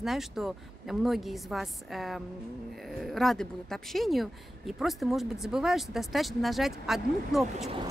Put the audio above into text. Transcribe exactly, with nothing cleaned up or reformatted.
Знаю, что многие из вас, эм, рады будут общению и просто, может быть, забывают, что достаточно нажать одну кнопочку.